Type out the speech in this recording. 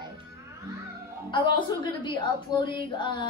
I'm also going to be uploading